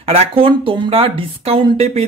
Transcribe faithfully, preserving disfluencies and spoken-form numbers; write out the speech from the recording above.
আর এখন তোমরা ডিসকাউন্টে পেয়ে।